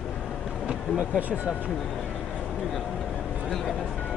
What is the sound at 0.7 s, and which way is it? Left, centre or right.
Vehicle, right.